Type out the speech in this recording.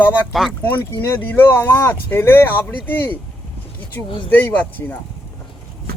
বাবা কি ফোন কিনে দিল আমার ছেলে আবৃত্তি, কিছু বুঝতেই পারছি না।